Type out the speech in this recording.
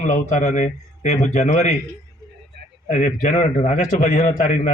అవుతారని రేపు జనవరి అంటే ఆగస్టు 15వ తారీఖున.